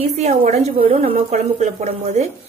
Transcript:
ஈஸியாக உடஞ்சி போயிடும் நம்ம குழம்புக்குள்ளே போடும்போது.